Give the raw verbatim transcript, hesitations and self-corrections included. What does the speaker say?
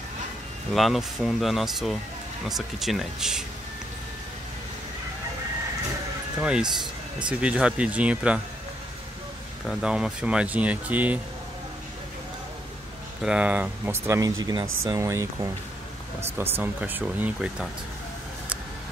Lá no fundo a nosso, nossa kitnet. Então é isso. Esse vídeo rapidinho pra, pra dar uma filmadinha aqui, pra mostrar minha indignação aí com, com a situação do cachorrinho, coitado.